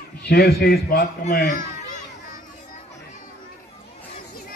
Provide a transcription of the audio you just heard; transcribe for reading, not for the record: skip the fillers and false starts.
शेर से इस बात का मैं।